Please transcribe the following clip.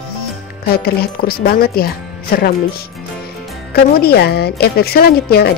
Kayak terlihat kurus banget ya, seram nih. Kemudian efek selanjutnya.